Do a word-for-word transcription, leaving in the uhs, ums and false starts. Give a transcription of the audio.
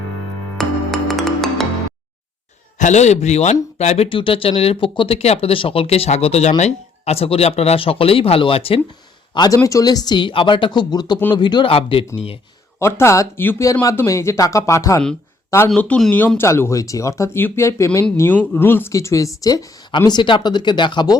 Hello everyone, private tutor চ্যানেলের পক্ষ থেকে আপনাদের সকলকে স্বাগত জানাই। আশা করি আপনারা সকলেই ভালো আছেন। আজ আমি চলে এসেছি আবার একটা খুব গুরুত্বপূর্ণ ভিডিওর আপডেট নিয়ে। অর্থাৎ ইউপিআইয়ের মাধ্যমে যে টাকা পাঠান তার নতুন নিয়ম চালু হয়েছে, অর্থাৎ UPI payment new rules কিছু এসছে, আমি সেটা আপনাদেরকে দেখাবো।